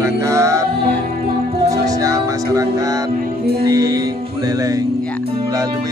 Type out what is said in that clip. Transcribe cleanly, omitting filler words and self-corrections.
Masyarakat, khususnya masyarakat di Buleleng, melalui